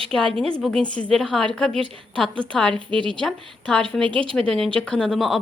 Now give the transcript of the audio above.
Geldiniz. Bugün sizlere harika bir tatlı tarif vereceğim. Tarifime geçmeden önce kanalıma